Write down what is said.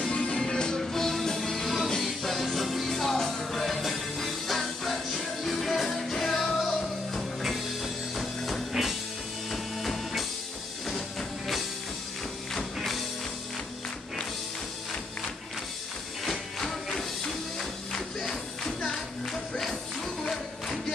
Fools and people need friends, so we are friends. And friendship you can kill. Our friends who live to bed tonight, our friends who work together.